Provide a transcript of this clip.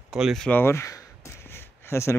Cauliflower.